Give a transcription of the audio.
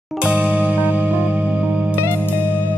(no speech)